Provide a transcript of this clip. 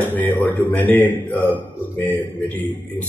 में और जो मैंने उसमें मेरी।